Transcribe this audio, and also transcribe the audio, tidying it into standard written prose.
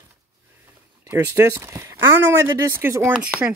Here's disc. I don't know why the disc is orange.